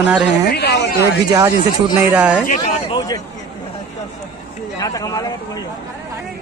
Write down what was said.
बना रहे हैं, एक भी जहाज इनसे छूट नहीं रहा है।